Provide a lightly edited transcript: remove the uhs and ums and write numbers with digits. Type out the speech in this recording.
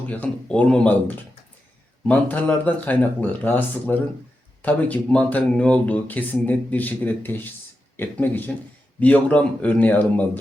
Yakın olmamalıdır. Mantarlardan kaynaklı rahatsızlıkların tabii ki bu mantarın ne olduğu kesin net bir şekilde teşhis etmek için biyogram örneği alınmalıdır.